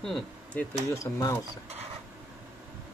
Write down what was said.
Need to use a mouse.